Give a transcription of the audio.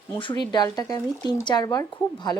মুসুরির ডালটাকে আমি 3-4 বার খুব ভালো।